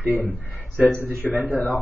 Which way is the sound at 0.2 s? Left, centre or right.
Left.